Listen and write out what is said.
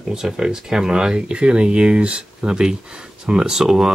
Autofocus camera, if you're going to use, going to be something that's sort of